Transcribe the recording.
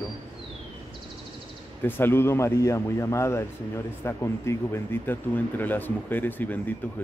Te saludo, María, muy amada, el Señor está contigo, bendita tú entre las mujeres y bendito Jesús.